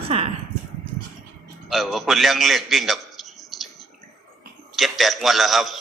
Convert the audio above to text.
ค่ะ เออ ว่าพูดเรื่องเลขวิ่งกับ 7-8 งวดแล้วครับ